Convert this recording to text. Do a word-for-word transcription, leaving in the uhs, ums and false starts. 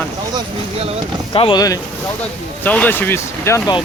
चौदाशे वीस गेला बरं. का भाव? चौदाशे. चौदाशे वीस. द्या ना भाव.